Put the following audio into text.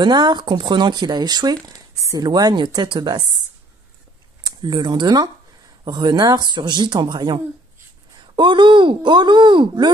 Renard, comprenant qu'il a échoué, s'éloigne tête basse. Le lendemain, Renard surgit en braillant. Au loup! Au loup! Le